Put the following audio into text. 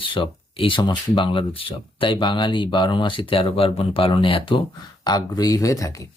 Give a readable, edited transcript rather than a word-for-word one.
উৎসব, এই সমস্ত বাংলার উৎসব। তাই বাঙালি 12 মাসে 13 পার্বণ পালনে এত আগ্রহী হয়ে থাকে।